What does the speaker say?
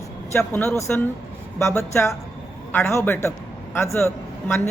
च्या पुनर्वसन बाबतच्या आढावा बैठक आज मान्य.